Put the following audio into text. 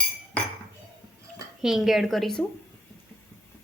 હિંગ એડ કરીશું.